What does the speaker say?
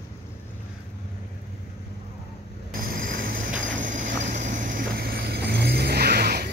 (no speech)